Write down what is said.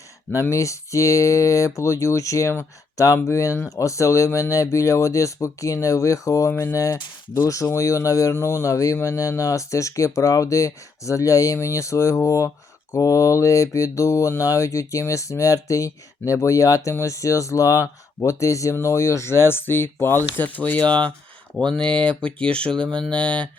На місці плодючим, там він оселив мене біля води спокійно, виховав мене, душу мою навернув, навів мене на стежки правди задля імені свого. Коли піду навіть у тімі смерти, не боятимуся зла, бо ти зі мною, жезл твій, палиця твоя. Вони потішили мене.